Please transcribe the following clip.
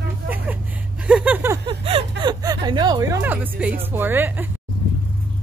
I know, we don't have the space for it.